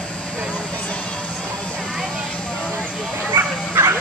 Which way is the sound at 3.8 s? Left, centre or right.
Right.